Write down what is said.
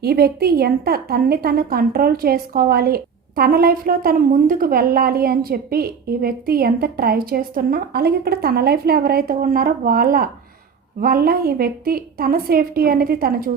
ఈ వ్యక్తి ఎంత తన్ని తను కంట్రోల్ చేసుకోవాలి, తన లైఫ్లో తను ముందుకు వెళ్ళాలి అని చెప్పి ఈ వ్యక్తి ఎంత ట్రై చేస్తున్నా, అలాగే ఇక్కడ తన లైఫ్లో ఎవరైతే ఉన్నారో వాళ్ళ వల్ల ఈ వ్యక్తి తన సేఫ్టీ అనేది తను.